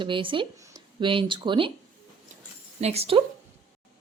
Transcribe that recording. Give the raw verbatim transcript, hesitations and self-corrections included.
వేసి వేయించుకొని నెక్స్ట్.